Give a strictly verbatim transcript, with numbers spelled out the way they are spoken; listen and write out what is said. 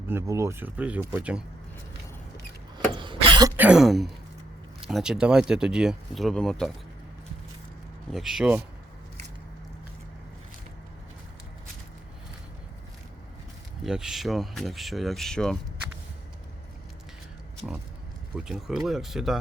Не було сюрпризів потім. Значить, давайте тоді зробимо так. Якщо Якщо, якщо, якщо. От, Путін хуйло, як завжди.